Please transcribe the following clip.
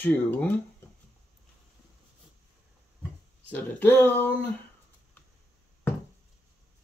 To set it down.